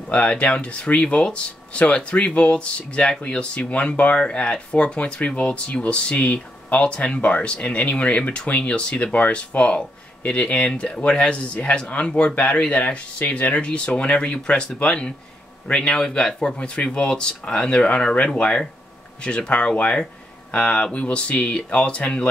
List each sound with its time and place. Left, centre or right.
0.1 s speech: left
8.2 s speech: centre